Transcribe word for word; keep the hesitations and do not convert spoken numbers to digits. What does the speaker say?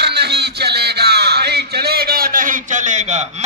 नहीं चलेगा, नहीं चलेगा, नहीं चलेगा।